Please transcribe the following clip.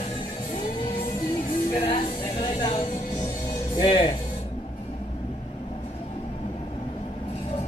Yeah.